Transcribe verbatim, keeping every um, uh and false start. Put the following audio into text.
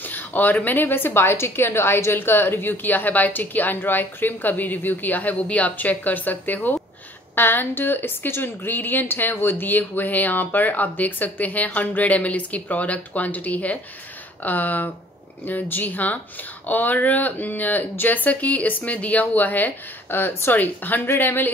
और मैंने वैसे बायोटिक के अंडर आई जेल का रिव्यू किया है, बायोटिक की under eye cream का भी रिव्यू किया है, वो भी आप चेक कर सकते हो। एंड इसके जो इंग्रेडिएंट हैं वो दिए हुए हैं यहाँ पर, आप देख सकते हैं। Hundred M L इसकी प्रोडक्ट क्वांटिटी है। आ, जी हाँ, और जैसा कि इसमें दिया हुआ है, sorry hundred M L.